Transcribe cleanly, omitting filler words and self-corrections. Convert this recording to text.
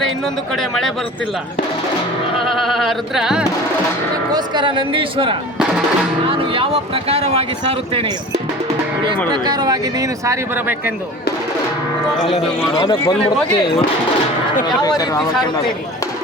ಇನ್ನೊಂದು ಕಡೆ ಮಳೆ ಬರುತ್ತಿಲ್ಲ. ರುದ್ರ, ಅದಕ್ಕೋಸ್ಕರ ನಂದೀಶ್ವರ, ನಾನು ಯಾವ ಪ್ರಕಾರವಾಗಿ ಸಾರುತ್ತೇನೆಯೋ ಅದೇ ಪ್ರಕಾರವಾಗಿ ನೀನು ಸಾರಿ ಬರಬೇಕೆಂದು. ಆಮ್ಯಾಗ ಬಂದ್ಬಿಡುತ್ತೆ. ಯಾವ ರೀತಿ ಸಾರುತ್ತೇನೆ?